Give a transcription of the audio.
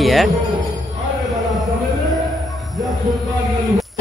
है।